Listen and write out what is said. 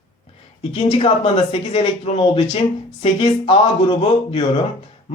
İkinci katmanında 8 elektron olduğu için 8A grubu diyorum.